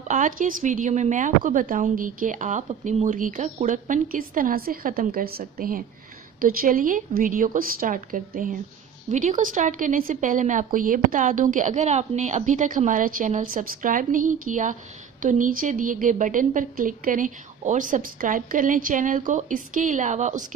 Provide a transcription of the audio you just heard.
आज के इस वीडियो में मैं आपको बताऊंगी कि आप अपनी मुर्गी का कुड़कपन किस तरह से ख़त्म कर सकते हैं। तो चलिए वीडियो को स्टार्ट करते हैं। वीडियो को स्टार्ट करने से पहले मैं आपको ये बता दूं कि अगर आपने अभी तक हमारा चैनल सब्सक्राइब नहीं किया तो नीचे दिए गए बटन पर क्लिक करें और सब्सक्राइब कर लें चैनल को। इसके अलावा उसके